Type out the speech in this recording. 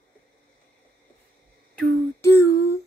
Do do.